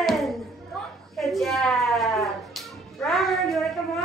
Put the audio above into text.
Good job. Robert, you want to come on?